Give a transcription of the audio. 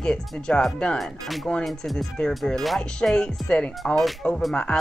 Gets the job done. I'm going into this very, very light shade, setting all over my